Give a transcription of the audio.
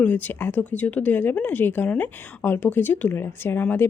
রয়েছে, এত খেজুর তো দেওয়া যাবে না, সেই কারণে অল্প খেজুর তুলে রাখছে। আর আমাদের।